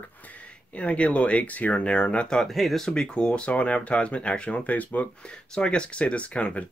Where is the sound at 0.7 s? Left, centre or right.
Left.